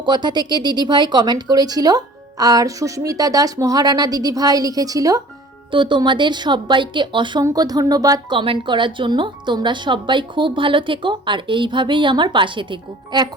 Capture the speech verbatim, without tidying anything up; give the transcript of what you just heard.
কথা থেকে দিদিভাই কমেন্ট করেছিল, আর সুস্মিতা দাস মহারানা দিদিভাই লিখেছিল। তো তোমাদের সবাইকে অসংখ্য ধন্যবাদ কমেন্ট করার জন্য। তোমরা সবাই খুব ভালো থেকো আর এইভাবেই আমার পাশে থেকো। এখন।